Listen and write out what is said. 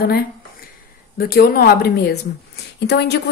né? Do que o nobre mesmo. Então, eu indico